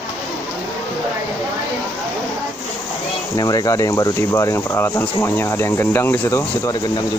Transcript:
Ini mereka ada yang baru tiba dengan peralatan semuanya. Ada yang gendang di situ, situ ada gendang juga.